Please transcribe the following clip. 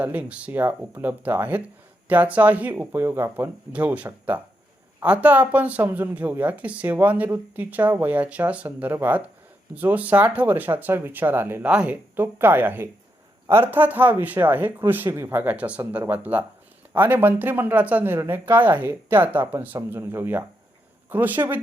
Links या उपलब्ध आहेत, त्याचाही उपयोग आपण घेऊ शकता. आता आपण समजून घेऊया की सेवानिवृत्तीच्या वयाच्या संदर्भात जो 60 वर्षाचा विचार आलेला आहे तो काय आहे. अर्थात हा विषय आहे कृषी विभागाच्या संदर्भातला आणि मंत्रिमंडळाचा निर्णय काय आहे ते आता आपण समजून घेऊया. कृषी.